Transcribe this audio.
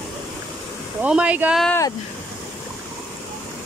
Oh my God!